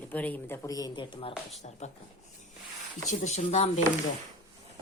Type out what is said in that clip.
Böreğimi de buraya indirdim arkadaşlar. Bakın. İçi dışından belli.